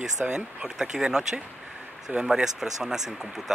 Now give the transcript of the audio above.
Y está bien, ahorita aquí de noche se ven varias personas en computadora.